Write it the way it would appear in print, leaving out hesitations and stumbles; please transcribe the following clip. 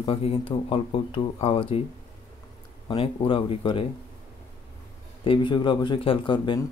পাখি কিন্তু অল্প একটু আওয়াজেই অনেক উড়াউড়ি করে। তো এই বিষয়গুলো অবশ্যই খেয়াল করবেন।